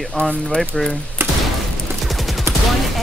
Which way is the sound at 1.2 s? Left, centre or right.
Right.